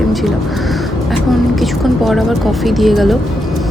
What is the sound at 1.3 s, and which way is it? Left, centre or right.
Speech, centre.